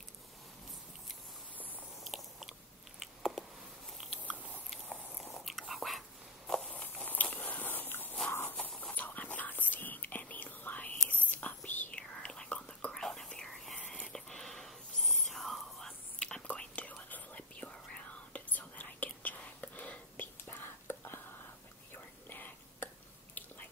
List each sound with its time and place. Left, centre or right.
2.0 s biting: centre
3.2 s a sound: centre
4.0 s biting: centre
6.7 s a sound: left
7.1 s biting: left
8.3 s a sound: left
8.5 s whispering: left
11.9 s whispering: left
12.9 s whispering: centre
16.4 s whispering: left
20.4 s whispering: left
22.3 s whispering: left